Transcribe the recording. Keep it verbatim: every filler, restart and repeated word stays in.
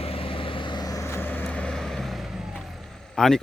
Ani.